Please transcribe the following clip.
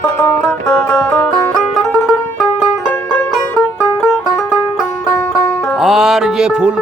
আর যে ফুল।